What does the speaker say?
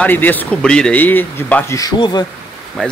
E descobrir aí, debaixo de chuva, mas